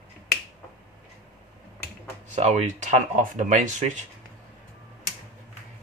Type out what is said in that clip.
So I will turn off the main switch.